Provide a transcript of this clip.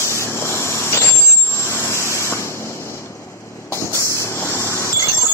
(no speech)